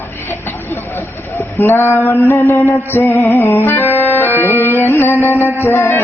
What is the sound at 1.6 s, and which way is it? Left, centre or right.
Speech, left.